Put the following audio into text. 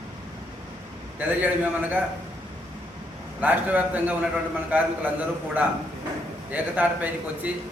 తెలియజేయడం ఏమనగా, రాష్ట్ర వ్యాప్తంగా ఉన్నటువంటి మన కార్మికులందరూ కూడా ఏకతాటిపైకి వచ్చి.